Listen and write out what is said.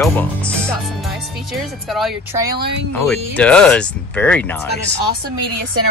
It's got some nice features. It's got all your trailering Oh, it does. Very nice. It's got an awesome media center.